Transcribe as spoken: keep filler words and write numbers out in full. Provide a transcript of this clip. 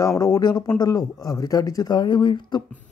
അവിടെ ഓടി നടപ്പുണ്ടല്ലോ, അവർ ചടിച്ച് താഴെ വീഴ്ത്തും.